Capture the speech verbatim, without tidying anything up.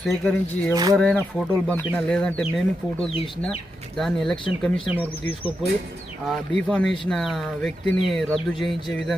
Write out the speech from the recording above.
సేకరించి ఎవరైనా ఫోటోలు పంపినా, లేదంటే మేము ఫోటోలు తీసినా, దాన్ని ఎలక్షన్ కమిషన్ వరకు తీసుకుపోయి ఆ బీఫామ్ వేసిన వ్యక్తిని రద్దు చేయించే విధంగా.